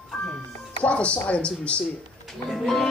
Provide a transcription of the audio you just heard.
Prophesy until you see it.